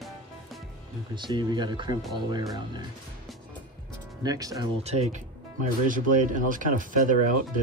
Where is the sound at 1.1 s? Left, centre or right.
Centre.